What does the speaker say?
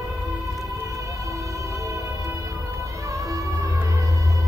(no speech)